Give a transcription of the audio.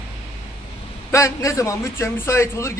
Ben ne zaman bütçem müsait olur.